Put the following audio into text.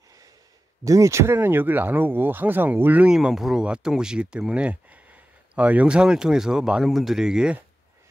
능이 철에는 여기를 안 오고 항상 올능이만 보러 왔던 곳이기 때문에 영상을 통해서 많은 분들에게